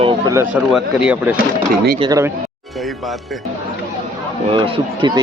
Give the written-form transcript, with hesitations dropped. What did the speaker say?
પહેલાં શરૂઆત કરીએ આપણે સૂપથી, નહીં કેકડા? સહી બાત હે. તો સૂપથી.